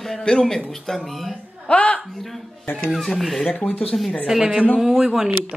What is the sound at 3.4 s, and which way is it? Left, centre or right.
Speech, left.